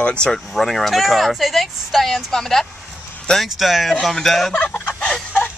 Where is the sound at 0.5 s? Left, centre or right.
Centre.